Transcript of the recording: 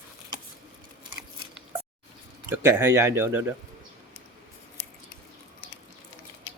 จะแกะให้ยายเดี๋ยวเดี๋ยวเดี๋ยว